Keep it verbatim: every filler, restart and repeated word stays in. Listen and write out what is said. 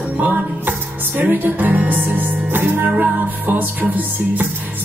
Money, spirit that assist, bringing around false prophecies.